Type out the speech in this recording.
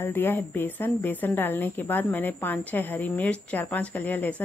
डाल दिया है बेसन। बेसन डालने के बाद मैंने 5-6 हरी मिर्च, 4-5 कलियां लहसुन।